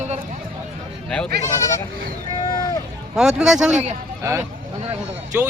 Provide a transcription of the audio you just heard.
नाही होत. मामा, तुम्ही काय सांगली? 24.